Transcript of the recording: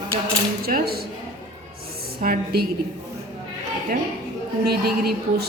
এটা 50, 60 ডিগ্রি, এটা 20 ডিগ্রি।